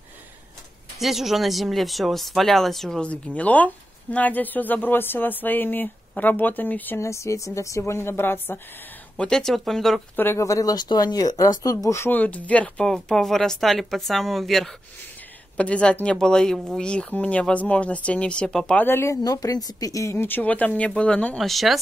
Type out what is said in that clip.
Здесь уже на земле все свалялось, уже сгнило. Надя все забросила своими работами всем на свете, до всего не набраться. Вот эти вот помидоры, которые я говорила, что они растут, бушуют, вверх повырастали под самую верх. Подвязать не было их мне возможности, они все попадали. Но, в принципе, и ничего там не было. Ну, а сейчас.